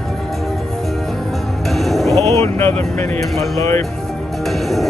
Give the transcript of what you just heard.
Oh, another mini in my life.